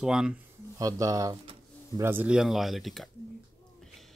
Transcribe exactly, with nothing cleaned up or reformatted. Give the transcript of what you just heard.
One of the Brazilian loyalty card.